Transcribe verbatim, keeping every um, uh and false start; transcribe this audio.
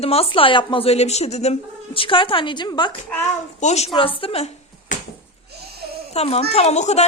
Asla yapmaz öyle bir şey dedim. Çıkart anneciğim bak. Al. Boş burası değil mi? Tamam tamam o kadar.